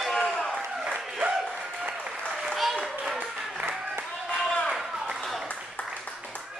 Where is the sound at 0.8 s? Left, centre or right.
Right.